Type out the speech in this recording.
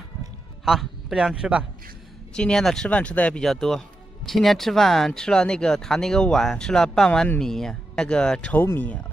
好，不良吃吧。今天的吃饭吃的也比较多，今天吃饭吃了他那个碗，吃了半碗米，那个稠米。